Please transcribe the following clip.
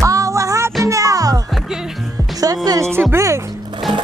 Oh, what happened now? Surfing is too big.